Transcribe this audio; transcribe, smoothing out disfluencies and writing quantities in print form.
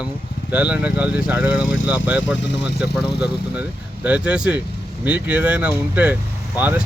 Dial 100 call చేసి అడగడం, ఇట్లా భయపడుతున్నామని చెప్పడం జరుగుతున్నది. దయచేసి మీకు ఏదైనా ఉంటే ఫారెస్ట్.